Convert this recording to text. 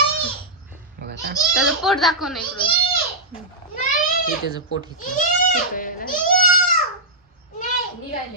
बघ आता. त्याचं पोट दाखव ना इकडून. हे त्याचं पोट इथलं. निघाले.